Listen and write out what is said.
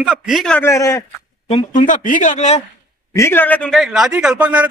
तुमकां भीक लागले रे, तुमकां भीक लागले, भीक लागले, तुमकां एक लादी घालपाक ना रे.